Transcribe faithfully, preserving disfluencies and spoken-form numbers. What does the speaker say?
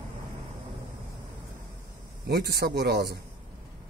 Muito saborosa.